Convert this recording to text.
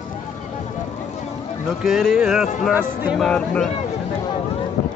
No querías lastimarme.